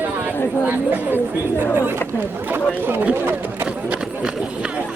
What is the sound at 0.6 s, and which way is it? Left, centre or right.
Speech, right.